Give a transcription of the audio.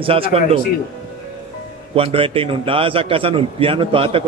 Pensás cuando se te inundaba esa casa en Ulpiano? ¿Todavía te